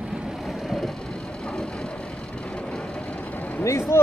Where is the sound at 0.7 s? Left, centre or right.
Centre.